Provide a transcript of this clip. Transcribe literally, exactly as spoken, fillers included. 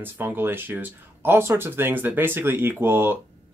Fungal issues, all sorts of things that basically equal